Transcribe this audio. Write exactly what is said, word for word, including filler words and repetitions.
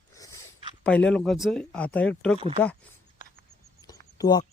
पहिल्या लोकांचं आता एक ट्रक होता तो.